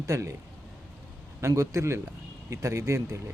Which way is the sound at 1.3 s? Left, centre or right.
Right.